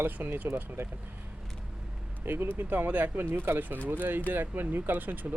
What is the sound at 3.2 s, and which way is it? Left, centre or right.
Speech, right.